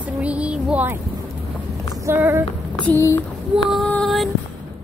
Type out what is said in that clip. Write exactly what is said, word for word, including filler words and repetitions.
Three, one. Thirty-one.